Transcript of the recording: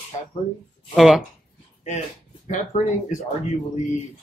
Pad printing. Okay. And pad printing is arguably